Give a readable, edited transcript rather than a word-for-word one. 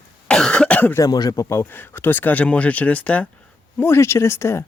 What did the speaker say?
Вже може попав. Хтось каже, може через те? Може через те.